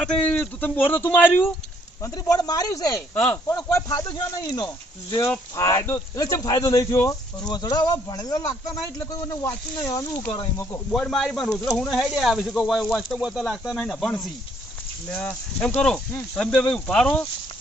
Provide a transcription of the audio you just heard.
તે તમે બોર્ડ નતું માર્યું? મંત્રી, બોર્ડ માર્યું છે. હા. પણ કોઈ ફાયદો થયો નહીં એનો. લે, ફાયદો એટલે ચમ ફાયદો નહીં થયો? રોજડા હવે ભણેલા લાગતા નહીં, એટલે કોઈ એને વાંચી નહીં. હવે શું કરો એમાં કહો? બોર્ડ મારી પણ રોજડો હું હેડે આવે છે, કોઈ વાંચતો બોચતો લાગતા નહીં ને ભણસી. લે, એમ કરો, તમે બે ભાઈ ઉભા રહો.